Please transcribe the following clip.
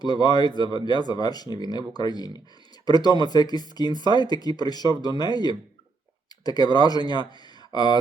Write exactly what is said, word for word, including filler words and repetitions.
Впливають для завершення війни в Україні. При тому це якийсь такий інсайт, який прийшов до неї, таке враження.